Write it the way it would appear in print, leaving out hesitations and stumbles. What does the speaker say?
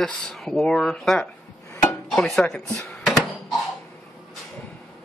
This or that. 20 seconds.